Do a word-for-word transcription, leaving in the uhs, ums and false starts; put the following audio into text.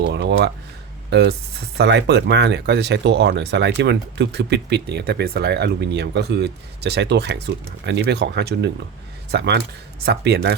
นะว่า เออสไลด์เปิดมากเนี่ยก็จะใช้ตัวอ่อนหน่อยสไลด์ที่มันทึบๆปิดๆอย่างเงี้ยแต่เป็นสไลด์อลูมิเนียมก็คือจะใช้ตัวแข็งสุดนะอันนี้เป็นของ ห้าจุดหนึ่ง เนาะสามารถสับเปลี่ยนได้